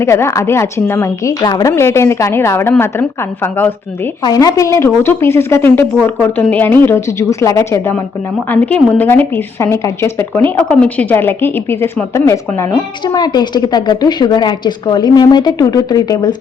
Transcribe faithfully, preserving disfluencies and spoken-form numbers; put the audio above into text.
కదా, అదే ఆ చిన్న మంకీ. రావడం లేట్ అయింది కానీ రావడం మాత్రం కన్ఫర్మ్ గా వస్తుంది. పైనాపిల్ ని రోజు పీసెస్ గా తింటే బోర్ కొడుతుంది అని ఈ రోజు జ్యూస్ లాగా చేద్దాం అనుకున్నాము. అందుకే ముందుగానే పీసెస్ అన్ని కట్ చేసి పెట్టుకొని ఒక మిక్సీ జార్లకి ఈ పీసెస్ మొత్తం వేసుకున్నాను. నెక్స్ట్ మన టేస్ట్ కి తగ్గట్టు షుగర్ యాడ్ చేసుకోవాలి. మేమైతే two to three table.